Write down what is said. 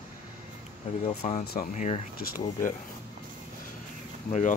Maybe they'll find something here just a little bit. Maybe I'll